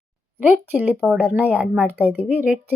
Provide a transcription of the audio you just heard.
Red chilli ಪೌಡರ್ನ add ಮಾಡ್ತಾಯಿದ್ದೀವಿ. Red.